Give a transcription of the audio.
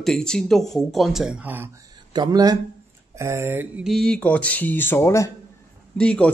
地氈都好乾淨下。咁咧，呢個廁所咧，呢個。